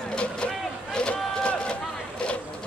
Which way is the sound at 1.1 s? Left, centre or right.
Left.